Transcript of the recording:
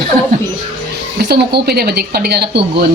Coffee. Gusto mo kopi di ba? Di pa di ka katugon.